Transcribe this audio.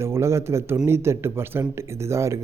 இந்த உலகத்தில் 98% இதுதான் இருக்குது.